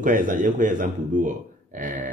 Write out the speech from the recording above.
Yɛnkɔ example bi wɔ.